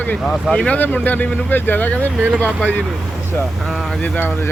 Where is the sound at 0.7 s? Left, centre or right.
Left.